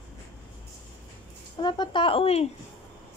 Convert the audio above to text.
Wala pa tao eh.